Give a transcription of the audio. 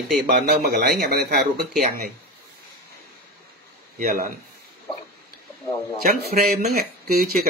ទេបើនៅមួយកន្លែងបានថារូបហ្នឹងគាំងហើយយល់អត់?អញ្ចឹង frame ហ្នឹងគឺជា